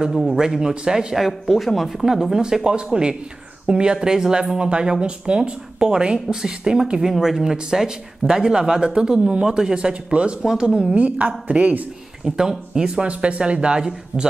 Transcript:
Do Redmi Note 7, aí eu, poxa, mano, fico na dúvida, não sei qual escolher. O Mi A3 leva vantagem em alguns pontos, porém o sistema que vem no Redmi Note 7 dá de lavada tanto no Moto G7 Plus quanto no Mi A3. Então isso é uma especialidade dos